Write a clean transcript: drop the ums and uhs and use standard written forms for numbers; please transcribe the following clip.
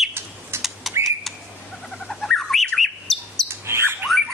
(no speech)